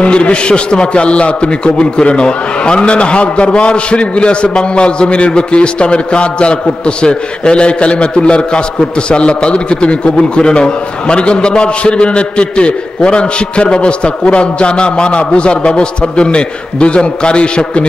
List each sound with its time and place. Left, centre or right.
0.0 s a man's voice: left